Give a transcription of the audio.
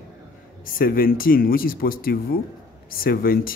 17, which is positive 17.